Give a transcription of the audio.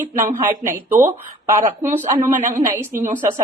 Ng heart na ito para kung ano man ang nais ninyong sasabihin.